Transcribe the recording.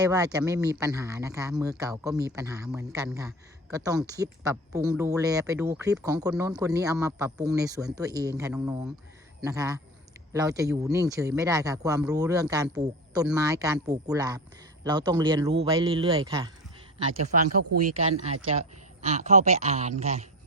ว่าจะไม่มีปัญหานะคะ มือเก่าก็มีปัญหาเหมือนกันค่ะ ก็ต้องคิดปรับปรุงดูแลไปดูคลิปของคนโน้นคนนี้เอามาปรับปรุงในสวนตัวเองค่ะน้องๆนะคะ เราจะอยู่นิ่งเฉยไม่ได้ค่ะ ความรู้เรื่องการปลูกต้นไม้การปลูกกุหลาบ เราต้องเรียนรู้ไว้เรื่อยๆค่ะ อาจจะฟังเขาคุยกันอาจจะเข้าไปอ่านค่ะ